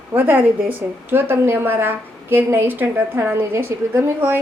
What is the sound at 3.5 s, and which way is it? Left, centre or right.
Speech, right.